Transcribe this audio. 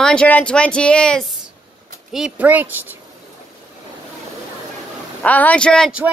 120 years he preached. 120.